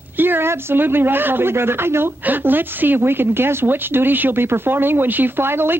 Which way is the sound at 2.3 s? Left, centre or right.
Right.